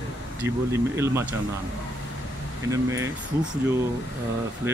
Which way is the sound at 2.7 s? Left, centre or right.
Centre.